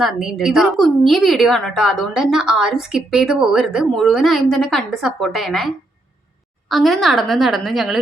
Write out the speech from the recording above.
നന്ദിയുണ്ട്. ഇതൊരു കുഞ്ഞു വീഡിയോ ആണ് കേട്ടോ, അതുകൊണ്ട് തന്നെ ആരും സ്കിപ്പ് ചെയ്ത് പോകരുത്, മുഴുവനായും തന്നെ കണ്ട് സപ്പോർട്ട് ചെയ്യണേ. അങ്ങനെ നടന്ന് നടന്ന് ഞങ്ങൾ